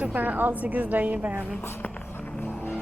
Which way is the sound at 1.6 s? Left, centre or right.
Left.